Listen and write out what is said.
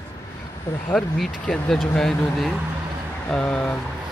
और हर मीट के अंदर जो है इन्होंने।